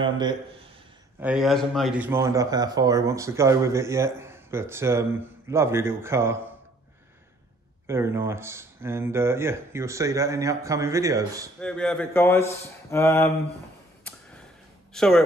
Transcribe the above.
It. He hasn't made his mind up how far he wants to go with it yet, but lovely little car, very nice. And yeah, you'll see that in the upcoming videos. There we have it, guys. Sorry it